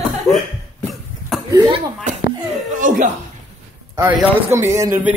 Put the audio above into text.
You're done with mine. Oh, God. All right, y'all, it's gonna be the end of the video.